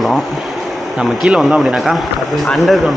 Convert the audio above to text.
நம்ம கீழே வந்தோம் அப்படின்னாக்கா அண்டர் கிரவுண்ட்.